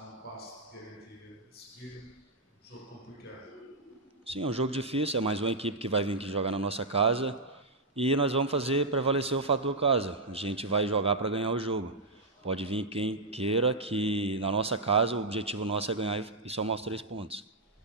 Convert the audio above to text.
Um passo de garantir a subida, um jogo complicado. Sim, é um jogo difícil, é mais uma equipe que vai vir aqui jogar na nossa casa e nós vamos fazer prevalecer o fator casa. A gente vai jogar para ganhar o jogo. Pode vir quem queira, que na nossa casa o objetivo nosso é ganhar e somar os 3 pontos.